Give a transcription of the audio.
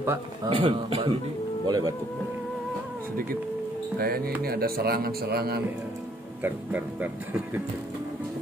Pak, Mbak Dudi. Boleh batuk, boleh. Sedikit kayaknya ini ada serangan-serangan. Ter.